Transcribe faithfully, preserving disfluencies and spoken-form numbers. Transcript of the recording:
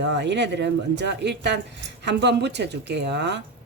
얘네들은 먼저 일단 한번 무쳐 줄게요.